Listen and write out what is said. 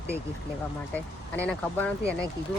Day gift લેવા માટે અને એને ખબર નથી, એને કીધું.